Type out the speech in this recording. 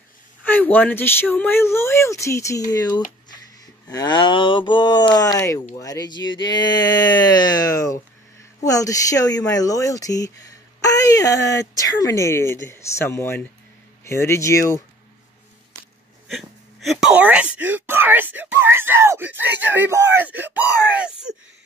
I wanted to show my loyalty to you. Oh boy, what did you do? Well, to show you my loyalty, I terminated someone. Who did you? Boris! Boris! Boris, no! Speak to me, Boris! Boris!